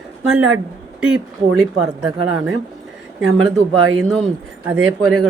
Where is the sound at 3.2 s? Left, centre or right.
Right.